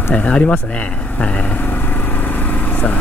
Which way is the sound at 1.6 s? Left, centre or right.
Left.